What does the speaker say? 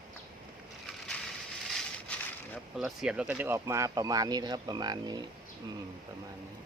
นะครับพอเราเสียบแล้วก็จะออกมาประมาณนี้นะครับ ประมาณนี้ ประมาณนี้